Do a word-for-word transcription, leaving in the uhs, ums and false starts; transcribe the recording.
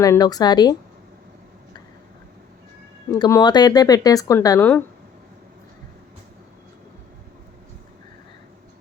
ఒకసారి. ఇంకా మూత అయితే పెట్టేసుకుంటాను.